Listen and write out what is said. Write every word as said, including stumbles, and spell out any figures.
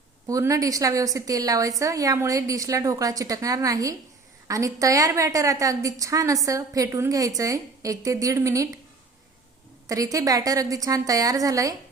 पूर्ण डिशला व्यवस्थित तेल लावायचं, यामुळे डिशला ढोकळा चिटकणार नाही. आणि तयार बॅटर आता अगदी छान असं फेटून घ्यायचं आहे एक ते दीड मिनिट. तर इथे बॅटर अगदी छान तयार झालंय.